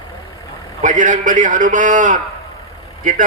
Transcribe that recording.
बजरंग बली हनुमान जिथं.